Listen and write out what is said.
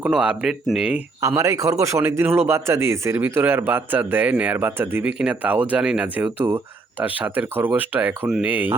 কোনো আপডেট নেই। আমার এই খরগোশ অনেকদিন হলো বাচ্চা দিয়েছে, এর ভিতরে আর বাচ্চা দেয় না, আর বাচ্চা দিবে কিনা তাও জানি না, যেহেতু তার সাথের খরগোশটা এখন নেই।